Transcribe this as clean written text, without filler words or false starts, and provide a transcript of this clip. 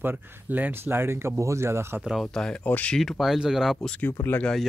पर लैंडस्लाइडिंग का बहुत ज़्यादा ख़तरा होता है। और शीट पाइल्स अगर आप उसके ऊपर लगाए।